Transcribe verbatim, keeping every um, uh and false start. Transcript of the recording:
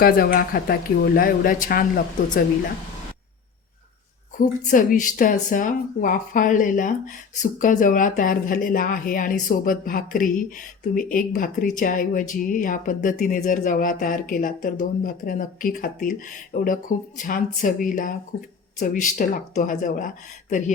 जवळा खाता की ओला, एवढा छान लागतो चवीला. खूप चविष्ट असा वाफाळलेला सुका जवळा तयार झालेला आहे आणि सोबत भाकरी. तुम्ही एक भाकरीच्या ऐवजी ह्या पद्धतीने जर जवळा तयार केला तर दोन भाकऱ्या नक्की खातील. एवढा खूप छान चवीला खूप चविष्ट लागतो हा जवळा. तर ही.